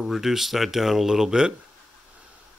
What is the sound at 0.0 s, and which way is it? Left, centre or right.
Speech, centre.